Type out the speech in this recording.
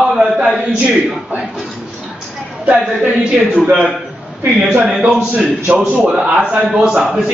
后呢，带进去，带着电机电阻的并联串联公式，求出我的 R3多少？这是。